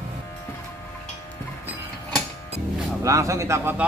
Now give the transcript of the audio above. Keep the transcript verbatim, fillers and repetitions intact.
Langsung kita potong.